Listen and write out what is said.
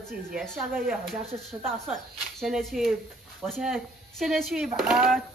季节，下个月好像是吃大蒜。我现在去把它。